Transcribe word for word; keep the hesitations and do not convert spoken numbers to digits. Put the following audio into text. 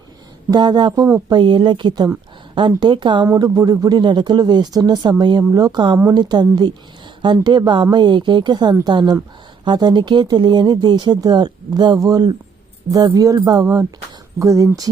దాదాపు ముప్పై ఏళ్ల క్రితం, అంటే కాముడు బుడిబుడి నడకలు వేస్తున్న సమయంలో కాముని తండ్రి, అంటే బామ్మ ఏకైక సంతానం, అతనికే తెలియని దేశ ద్రవోల్ ద్రవ్యోల్బణం గురించి.